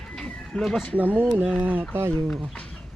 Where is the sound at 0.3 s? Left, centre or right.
Centre.